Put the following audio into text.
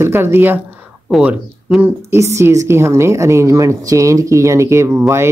कर दिया और इस चीज़ की हमने अरेंजमेंट चेंज की, यानी कि